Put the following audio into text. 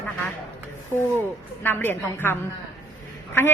นะคะ ผู้นำเหรียญทองคำ ทั้ง